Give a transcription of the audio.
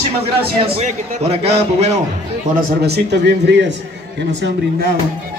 Muchísimas gracias por acá, pues bueno, por las cervecitas bien frías que nos han brindado.